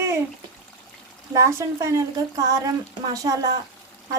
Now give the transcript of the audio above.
Last and ఫైనల్గా కారం, మసాలా.